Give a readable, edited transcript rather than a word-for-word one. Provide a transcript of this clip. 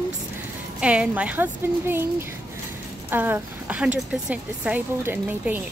And my husband being 100% disabled and me being